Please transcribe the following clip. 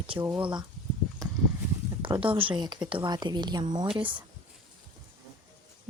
Гратіола. Продовжує квітувати Вільям Моріс.